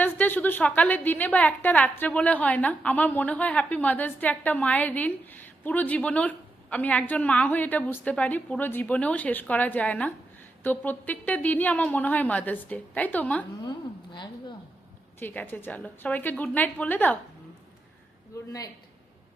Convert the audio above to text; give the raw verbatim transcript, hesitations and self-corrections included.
Mother's day শুধু সকালের দিনে বা একটা রাত্রে বলে হয় না। আমার মনে হয় happy mother's day একটা মায়ের ঋণ পুরো জীবনেও, আমি একজন মা হয়ে এটা বুঝতে পারি, পুরো জীবনেও শেষ করা যায় না। তো প্রত্যেকটা দিনই আমার মনে হয় মাদার্স ডে, তাই তো মা? হুম, একদম। ঠিক আছে, চলো সবাইকে গুড নাইট বলে দাও। Good night.